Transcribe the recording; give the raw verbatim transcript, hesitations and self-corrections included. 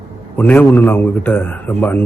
ஒன்றே ஒன்று நான் உங்ககிட்ட ரொம்ப அன்பு.